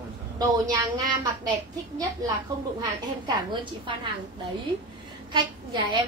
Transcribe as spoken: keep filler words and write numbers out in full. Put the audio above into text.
Đồ nhà Nga mặc đẹp, thích nhất là không đụng hàng. Em cảm ơn chị Phan Hằng. Đấy, khách nhà em.